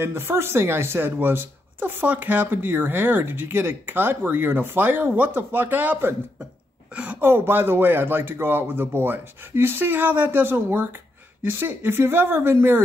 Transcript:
And the first thing I said was, what the fuck happened to your hair? Did you get it cut? Were you in a fire? What the fuck happened? Oh, by the way, I'd like to go out with the boys. You see how that doesn't work? You see, if you've ever been married,